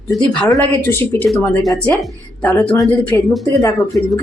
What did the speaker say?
যদি ভালো লাগে চুষি পিঠে তোমাদের কাছে, তাহলে তোমরা যদি ফেসবুক থেকে দেখো, ফেসবুকে।